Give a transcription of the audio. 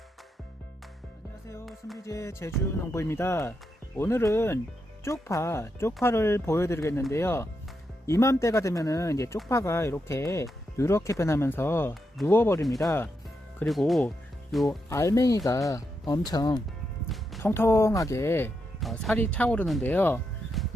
안녕하세요. 순비제 제주농부입니다. 오늘은 쪽파를 보여드리겠는데요. 이맘때가 되면은 이제 쪽파가 이렇게 누렇게 변하면서 누워버립니다. 그리고 요 알맹이가 엄청 통통하게 살이 차오르는데요.